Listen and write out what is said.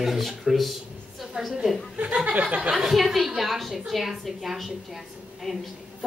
Name is Chris. So far, so good. I'm Kathy Yashik, Jasik, Yashik, Jasik. I understand.